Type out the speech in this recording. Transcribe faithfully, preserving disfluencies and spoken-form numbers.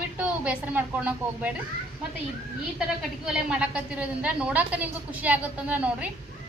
ಬಿಟ್ಟು ಬೇಸರ ಮಾಡ್ಕೊಳಕ್ ಹೋಗ್ಬೇಡ್ರಿ. ಮತ್ತು ಈ ಥರ ಕಟ್ಗೆ ಒಲೆ ಮಾಡಕತ್ತಿರೋದ್ರಿಂದ ನೋಡಕ್ಕೆ ನಿಮ್ಗೆ ಖುಷಿ ಆಗುತ್ತಂದ್ರೆ ನೋಡ್ರಿ.